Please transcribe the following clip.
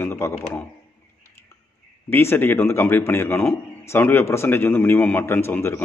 வந்து பார்க்க போகிறோம். பி சர்டிஃபிகேட் வந்து கம்ப்ளீட் பண்ணியிருக்கணும். 75% வந்து மினிமம் அட்டன்ஸ் வந்து இருக்கணும்.